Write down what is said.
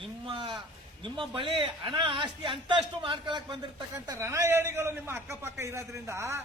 ನಿಮ್ಮ ಬಳಿ ಹಣ ಆಸ್ತಿ ಅಂತಷ್ಟು ಮಾಡ್ಕೊಳಕ್ ಬಂದಿರತಕ್ಕಂಥ ರಣಹೇಡಿಗಳು ನಿಮ್ಮ ಅಕ್ಕಪಕ್ಕ ಇರೋದ್ರಿಂದ.